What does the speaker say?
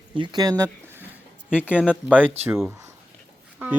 He cannot bite you.